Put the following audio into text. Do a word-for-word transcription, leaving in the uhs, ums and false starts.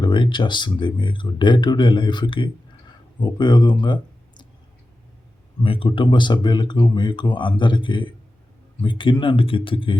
Wait చేస్తుంది. మీకు day to day లైఫ్కి ఉపయోగంగా, మీ కుటుంబ సభ్యులకు, మీకు అందరికీ, మీ కిన్ అండ్ కిత్కి.